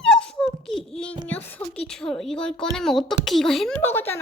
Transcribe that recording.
녀석이 이걸 꺼내면 어떻게, 이거 햄버거잖아.